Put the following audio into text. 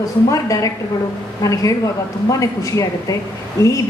ಸುಮಾರು ಡೈರೆಕ್ಟರ್ಗಳು ನನಗೆ ಹೇಳುವಾಗ ತುಂಬಾ ಖುಷಿಯಾಗುತ್ತೆ. ಈ.